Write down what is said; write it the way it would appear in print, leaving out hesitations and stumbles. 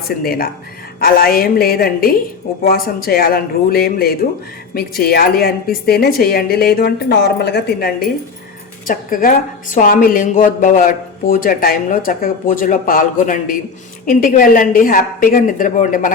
చేయాల్సిందేనా? అలా ఏం లేదండి. ఉపవాసం చేయాలని రూల్ ఏం లేదు. మీకు చేయాలి అనిపిస్తేనే చేయండి, లేదు అంటే నార్మల్గా తినండి. చక్కగా స్వామి లింగోద్భవ పూజ టైంలో చక్కగా పూజలో పాల్గొనండి. ఇంటికి వెళ్ళండి, హ్యాపీగా నిద్రపోండి. మన